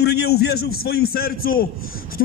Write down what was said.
Który nie uwierzył w swoim sercu,